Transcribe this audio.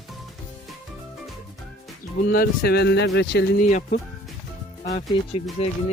Bunları sevenler reçelini yapıp afiyetçe güzel güne.